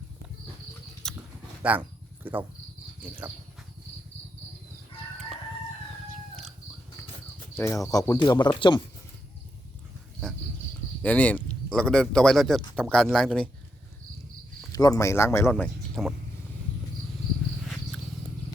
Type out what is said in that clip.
ล้างคือเขา นี่ครับ ใช่ครับขอบคุณที่เรามารับชม เดี๋ยวนี้เราก็เดินต่อไปเราจะทำการล้างตัวนี้ ร่อนใหม่ล้างใหม่ร่อนใหม่ทั้งหมด